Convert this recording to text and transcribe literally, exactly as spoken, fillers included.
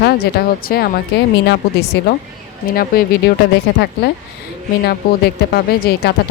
যেটা হচ্ছে আমাকে মিনাপু দিছিল। মিনাপু এই ভিডিওটা দেখে থাকলে মিনাপু দেখতে পাবে যে এই কাঁথাটা।